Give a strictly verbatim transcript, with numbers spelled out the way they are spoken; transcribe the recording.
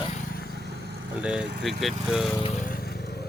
అంటే క్రికెట్.